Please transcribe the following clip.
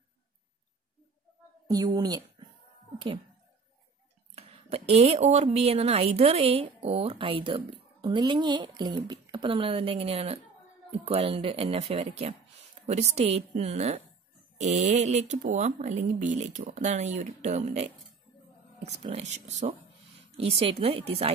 Union. Okay, അപ്പോൾ A or B എന്നാണ് either A or either B, ഒന്നില്ലെങ്കിൽ A അല്ലെങ്കിൽ ബി. അപ്പോൾ നമ്മളതിന്റെ എങ്ങനെയാണ് ഇക്വാലന്റ് NFA വരയ്ക്കുക? ഒരു സ്റ്റേറ്റിൽ നിന്ന് എയിലേക്ക് പോവാം അല്ലെങ്കിൽ ബിയിലേക്ക് പോവാം. അതാണ് ഈ ഒരു ടേമിന്റെ എക്സ്പ്ലനേഷൻ. സോ ഈ സ്റ്റേറ്റിൽ നിന്ന് it is.